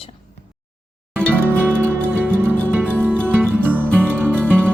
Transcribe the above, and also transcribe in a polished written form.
છે.